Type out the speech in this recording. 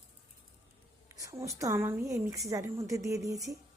সমস্ত আম আমি এই মিক্সি জারের মধ্যে দিয়ে দিয়েছি।